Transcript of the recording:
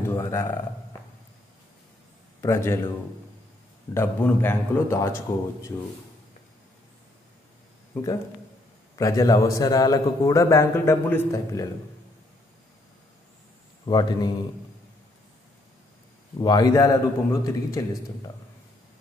ద్వారా ప్రజలు డబ్బును బ్యాంకులో దాచుకోవచ్చు. ఇంకా ప్రజల అవసరాలకు కూడా బ్యాంకులు డబ్బులు ఇస్తాయి పిల్లలు. వాటిని వాయిదాల రూపంలో తిరిగి చెల్లిస్తుంటారు.